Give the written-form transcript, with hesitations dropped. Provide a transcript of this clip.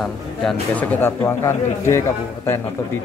Dan besok kita tuangkan di D kabupaten atau di